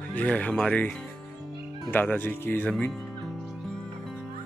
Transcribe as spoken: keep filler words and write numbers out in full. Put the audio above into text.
यह है हमारी दादाजी की ज़मीन।